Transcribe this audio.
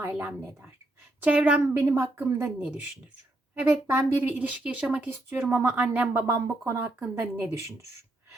Ailem ne der? Çevrem benim hakkımda ne düşünür? Evet, ben bir ilişki yaşamak istiyorum ama annem babam bu konu hakkında ne düşünür?